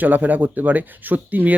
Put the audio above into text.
চলাফেরা করতে পারে। সত্যি মেয়েরা।